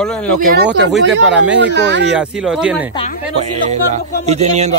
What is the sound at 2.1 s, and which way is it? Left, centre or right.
Speech, centre.